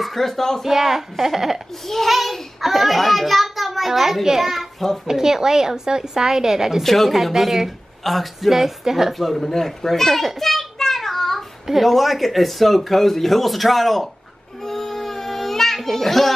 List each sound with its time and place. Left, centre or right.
0.0 s a child's voice: centre
0.7 s a woman's voice: centre
5.0 s speech: centre
6.8 s speech: centre
7.3 s a woman's voice: centre
8.0 s speech: centre
8.5 s a woman's voice: centre
9.2 s a child's voice: centre
10.8 s child singing: centre
11.8 s speech: centre
14.6 s child singing: centre